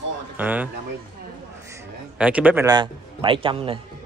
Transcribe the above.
À. Đấy, cái bếp này là 700 nè.